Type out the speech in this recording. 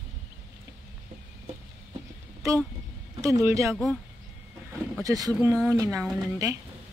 또 놀자고? 어저 슬그머니 나오는데.